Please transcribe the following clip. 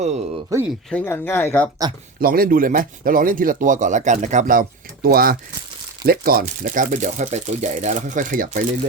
เฮ้ยใช้งานง่ายครับอ่ะลองเล่นดูเลยไหมเดี๋ยวลองเล่นทีละตัวก่อนละกันนะครับ เราตัว เล็กก่อนนะครับเดี๋ยวค่อยไปตัวใหญ่นะแล้วค่อยๆขยับไปเรื่อยๆ